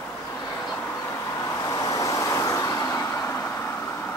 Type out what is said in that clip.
(no speech)